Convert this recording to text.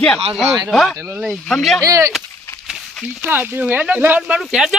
ઘેર. હા? સમજ્યા? એ પીકા દેવ હેડો મારું ઘેર.